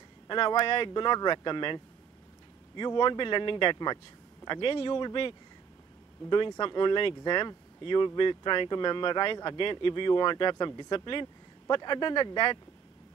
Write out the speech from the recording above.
And why I do not recommend, you won't be learning that much. Again, you will be doing some online exam, you will be trying to memorize again if you want to have some discipline, but other than that,